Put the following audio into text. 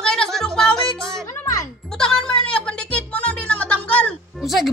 Kay nas Dudong Pawiks. Ano man? Butangan man na niya pandikit mo nang di na matanggal. Unsa?